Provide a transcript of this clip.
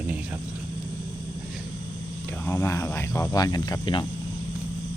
นี่ครับ เดี๋ยวเรามาไหว้ขอพรกันครับพี่น้อง